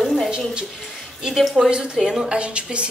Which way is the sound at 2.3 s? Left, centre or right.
Right.